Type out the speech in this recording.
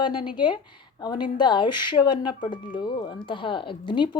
ನನಗೆ ಅವನಿಂದ ಆಯುಷ್ಯವನ್ನು ಪಡೆದಳು. ಅಂತಹ ಅಗ್ನಿ.